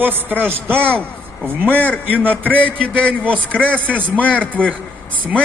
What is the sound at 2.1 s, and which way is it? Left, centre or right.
Speech, right.